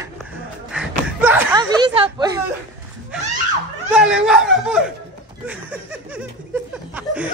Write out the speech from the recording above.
Avisa, pues. Dale, guapo, por.